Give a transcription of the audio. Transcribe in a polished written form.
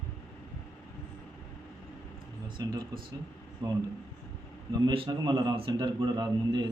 ఇలా సెంటర్కి వస్తే బాగుంటుంది. గమ్మేసినాక మళ్ళీ సెంటర్కి కూడా రాదు, ముందే.